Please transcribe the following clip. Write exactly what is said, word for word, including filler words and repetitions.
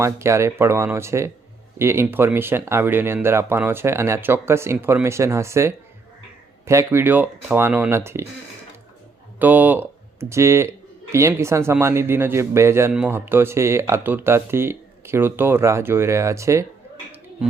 ક્યારે પડવાનો છે એ ઇન્ફોર્મેશન આ વિડીયોની અંદર આપવાનો છે અને આ ચોક્કસ ઇન્ફોર્મેશન હશે, ફેક વિડીયો થવાનો નથી. તો જે પીએમ કિસાન સન્માન નિધિનો જે બે હજારમો હપ્તો છે એ આતુરતાથી ખેડૂતો રાહ જોઈ રહ્યા છે.